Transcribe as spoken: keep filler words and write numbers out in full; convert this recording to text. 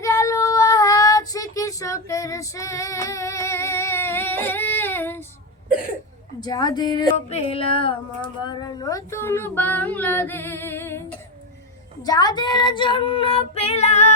গেল আজ কৃষকের শেষ, যাদের পেলাম আবার নতুন বাংলাদেশ, যাদের জন্য পেলাম।